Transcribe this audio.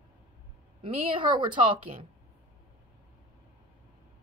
Me and her were talking.